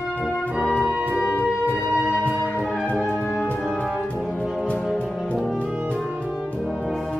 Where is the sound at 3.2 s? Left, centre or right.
Centre.